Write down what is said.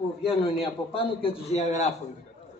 Που βγαίνουν από πάνω και τους διαγράφουν.